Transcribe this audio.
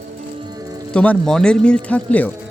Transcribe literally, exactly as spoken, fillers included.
তোমার মনের মিল থাকলেও।